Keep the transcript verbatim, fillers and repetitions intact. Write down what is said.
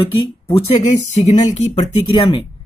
कि पूछे गए सिग्नल की प्रतिक्रिया में।